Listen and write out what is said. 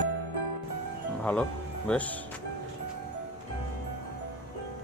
ভালো, বেশ।